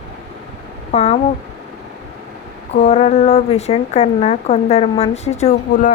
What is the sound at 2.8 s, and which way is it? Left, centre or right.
Speech, left.